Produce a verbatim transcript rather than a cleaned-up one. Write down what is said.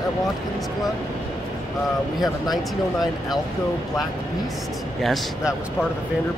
At Watkins Glen. Uh, we have a nineteen oh nine Alco Black Beast. Yes. That was part of the Vanderbilt.